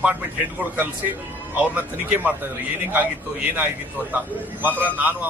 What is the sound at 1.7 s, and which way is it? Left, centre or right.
A man's voice, right.